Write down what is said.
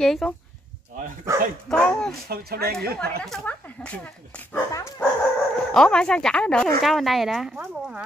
Gì con? Trời ơi, con sao đen dữ? Ủa mà sao trả nó được con trâu bên đây rồi đó? Mới mua hả?